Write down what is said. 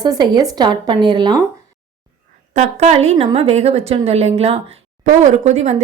செய்ய ஸ்டார்ட் பண்ணிடலாம். தக்காளி நம்ம வேக வச்சுருந்தோம் இல்லைங்களா, இப்போ ஒரு கொதி வந்து.